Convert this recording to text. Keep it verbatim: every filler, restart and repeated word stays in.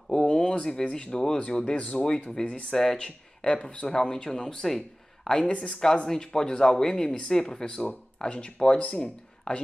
Ou onze vezes doze, ou dezoito vezes sete. É, professor, realmente eu não sei. Aí, nesses casos, a gente pode usar o M M C, professor? A gente pode sim. A gente